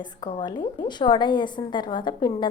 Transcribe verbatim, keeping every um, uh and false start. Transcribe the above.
వేసుకోవాలి. సోడా వేసిన తర్వాత పిండి.